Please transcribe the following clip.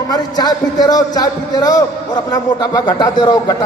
हमारी चाय पीते रहो, चाय पीते रहो और अपना मोटापा घटाते रहो, घटा।